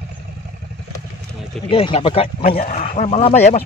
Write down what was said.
Nah, itu Oke, nggak pakai banyak lama-lama ya Mas.